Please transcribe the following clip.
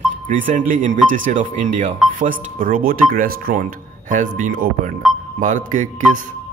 Recently in which state of India first robotic restaurant has been opened? Bharat के किस